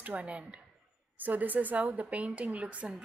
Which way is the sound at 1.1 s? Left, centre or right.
Right.